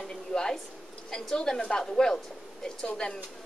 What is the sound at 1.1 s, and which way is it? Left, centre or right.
A woman's voice, centre.